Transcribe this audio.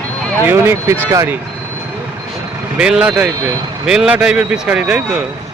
Unique পিচকারি, বেলনা টাইপের পিচকারি, তাই তো?